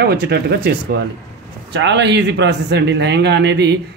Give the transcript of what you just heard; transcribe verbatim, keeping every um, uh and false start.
వచ్చేటట్టుగా చేసుకోవాలి. చాలా ఈజీ ప్రాసెస్ అండి లెహంగా అనేది.